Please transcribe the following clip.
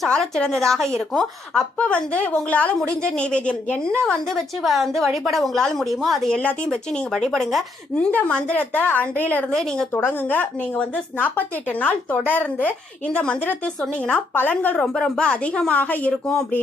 சால சிறந்ததாக இருக்கும். அப்போ வந்து உங்களால் முடிஞ்ச நைவேத்தியம் என்ன வந்து வச்சு வந்து வழிபட உங்களால் முடியுமோ அது எல்லாத்தையும் வச்சு நீங்கள் வழிபடுங்க. இந்த மந்திரத்தை அன்றையிலிருந்தே நீங்கள் தொடங்குங்க. நீங்கள் வந்து 48 நாள் தொடர்ந்து இந்த மந்திரத்தை சொன்னீங்கன்னா பலன்கள் ரொம்ப ரொம்ப அதிகமாக இருக்கும்.